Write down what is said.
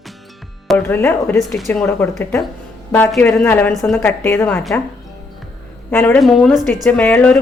ഷോൾഡറിൽ ഒരു സ്റ്റിച്ചും കൂടെ കൊടുത്തിട്ട് ബാക്കി വരുന്ന അലവൻസ് ഒന്ന് കട്ട് ചെയ്ത് മാറ്റാം. ഞാനിവിടെ 3 സ്റ്റിച്ച് മേളിലൊരു